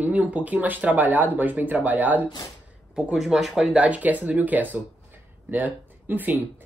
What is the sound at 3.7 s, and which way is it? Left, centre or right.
Speech, right.